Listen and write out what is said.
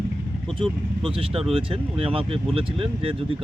প্রচুর প্রচেষ্টা রয়েছেন। উনি আমাকে বলেছিলেন যে যদি